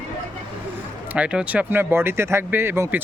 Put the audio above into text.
আর এটা হচ্ছে আপনার বডিতে থাকবে এবং।